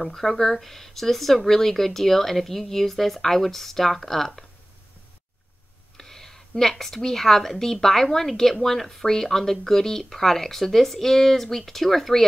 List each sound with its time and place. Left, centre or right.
0.0 s speech: centre
5.9 s a woman's voice: centre